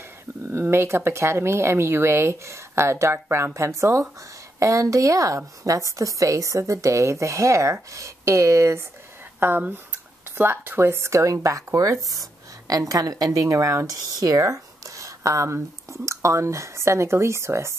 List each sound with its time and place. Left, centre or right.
0.5 s a woman's voice: right
9.4 s speech: right
11.4 s a woman's voice: right